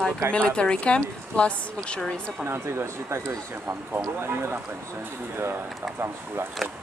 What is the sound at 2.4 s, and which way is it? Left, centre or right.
Speech, right.